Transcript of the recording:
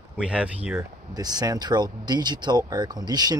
We have here the central digital air conditioning.